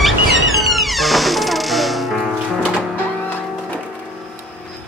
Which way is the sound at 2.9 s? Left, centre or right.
Left.